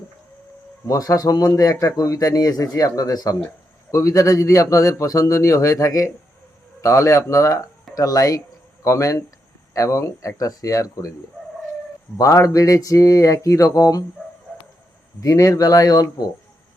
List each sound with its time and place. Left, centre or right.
0.9 s a man's voice: left
12.1 s a man's voice: left
15.2 s a man's voice: left